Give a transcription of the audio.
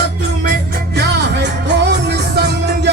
में क्या है कौन समझा।